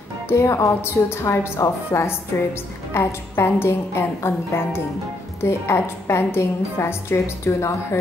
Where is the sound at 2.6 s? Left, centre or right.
Left.